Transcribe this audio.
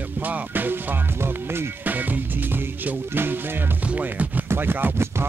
Hip hop, hip hop love me. Method, man, a slam. Like I was.